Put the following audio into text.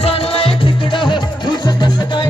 चाललंय तिकडं, तुझं कसं काय?